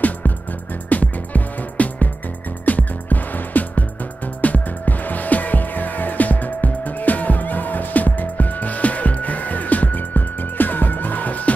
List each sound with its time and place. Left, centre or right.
0.8 s music: left